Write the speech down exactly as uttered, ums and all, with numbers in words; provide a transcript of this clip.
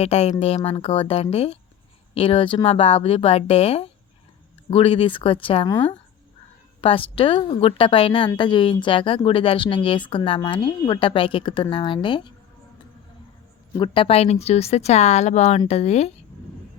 Late అయింది ఏమనుకోవద్దండి. ఈరోజు మా బాబుది బర్త్డే, గుడికి తీసుకొచ్చాము. ఫస్ట్ గుట్ట పైన అంతా చూపించాక గుడి దర్శనం చేసుకుందామని గుట్ట పైకి ఎక్కుతున్నామండి. గుట్ట పై నుంచి చూస్తే చాలా బాగుంటుంది.